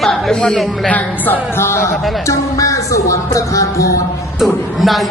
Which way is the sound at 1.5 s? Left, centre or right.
Left.